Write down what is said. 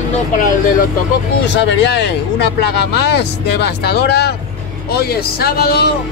Para el Delottococcus averiae, una plaga más devastadora. Hoy es sábado.